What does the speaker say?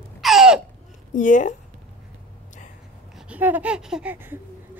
Yeah.